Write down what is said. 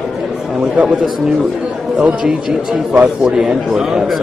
And we've got with us a new LG GT540 Android handset.